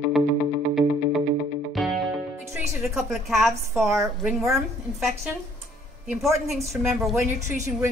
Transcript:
We treated a couple of calves for ringworm infection. The important things to remember when you're treating